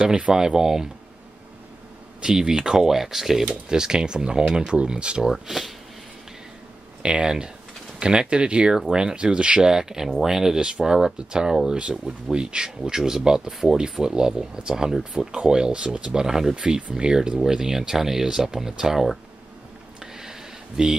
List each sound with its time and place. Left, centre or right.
0.0 s speech: right
0.3 s speech: centre
2.2 s speech: centre
3.4 s speech: centre
5.3 s speech: centre
7.0 s speech: right
16.1 s speech: centre
16.5 s speech: right
20.2 s a sound: centre